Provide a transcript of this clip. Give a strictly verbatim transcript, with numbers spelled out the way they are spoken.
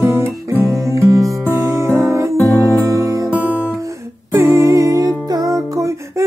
Христианин. Ты такой.